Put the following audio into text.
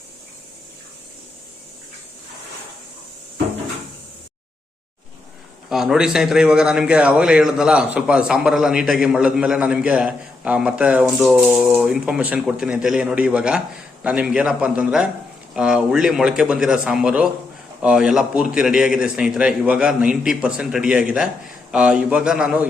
ನೋಡಿ ಸ್ನೇಹಿತರೆ, ಇವಾಗ ನಾನು ನಿಮಗೆ ಆವಾಗಲೇ ಹೇಳಿದ್ನಲ್ಲ, ಸ್ವಲ್ಪ ಸಾಂಬಾರೆಲ್ಲ ನೀಟಾಗಿ ಮಳ್ಳದ ಮೇಲೆ ನಾನು ನಿಮಗೆ ಮತ್ತೆ ಒಂದು ಇನ್ಫಾರ್ಮೇಷನ್ ಕೊಡ್ತೀನಿ ಅಂತೇಳಿ. ನೋಡಿ, ಇವಾಗ ನಾನು ನಿಮ್ಗೆ ಏನಪ್ಪ ಅಂತಂದರೆ, ಉಳ್ಳಿ ಮೊಳಕೆ ಬಂದಿರೋ ಸಾಂಬಾರು ಎಲ್ಲ ಪೂರ್ತಿ ರೆಡಿಯಾಗಿದೆ ಸ್ನೇಹಿತರೆ. ಇವಾಗ 90% ರೆಡಿಯಾಗಿದೆ. ಇವಾಗ ನಾನು